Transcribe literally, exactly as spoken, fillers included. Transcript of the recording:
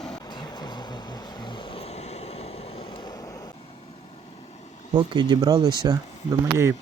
Поки дібралися до моєї.